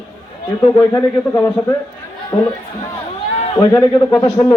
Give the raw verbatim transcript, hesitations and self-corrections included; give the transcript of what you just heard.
কিন্তু ওইখানে কিন্তু আমার সাথে ওইখানে কিন্তু কথা শুনলো।